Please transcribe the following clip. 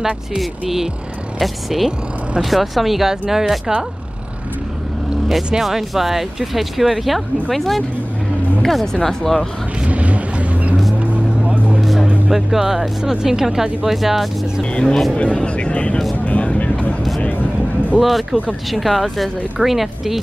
Back to the FC. I'm sure some of you guys know that car. It's now owned by Drift HQ over here in Queensland. God, that's a nice Laurel. We've got some of the Team Kamikaze boys out. A lot of cool competition cars. There's a green FD.